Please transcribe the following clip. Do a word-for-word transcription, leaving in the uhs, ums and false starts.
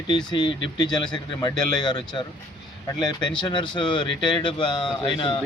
T C deputy general secretary Maddi Ellaiah గారు వచ్చారు. అట్లే పెన్షనర్స్ రిటైర్డ్ అయిన.